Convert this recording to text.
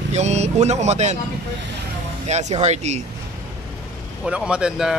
Yung unang umattend. Ayan, si Hearty. Unang umattend na.